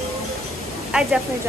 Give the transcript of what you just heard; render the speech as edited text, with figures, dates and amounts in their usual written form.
I definitely.